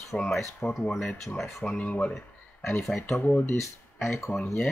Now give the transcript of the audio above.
From my spot wallet to my funding wallet. And if I toggle this icon here,